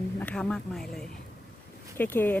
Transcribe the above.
นะคะมากมายเลย เคเค.